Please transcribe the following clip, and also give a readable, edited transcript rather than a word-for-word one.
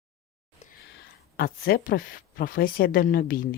А це професія дальнобійник.